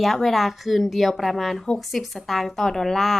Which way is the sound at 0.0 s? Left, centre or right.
Centre.